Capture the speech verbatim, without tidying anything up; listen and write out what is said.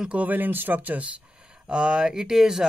Covalent structures. Uh, it is.